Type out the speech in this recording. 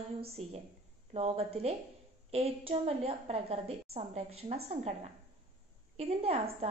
IUCN, ലോകത്തിലെ ഏറ്റവും വലിയ പ്രകൃതി സംരക്ഷണ സംഘടന. ഇതിന്റെ ആസ്ഥാനം.